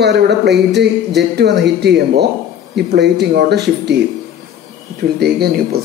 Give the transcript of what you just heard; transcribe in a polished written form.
പകരം ഇവിടെ plate jet വന്ന് ഹിറ്റ് ചെയ്യുമ്പോൾ ഈ പ്ലേറ്റ് ഇങ്ങോട്ട് ഷിഫ്റ്റ് ചെയ്യും. It will take a new position.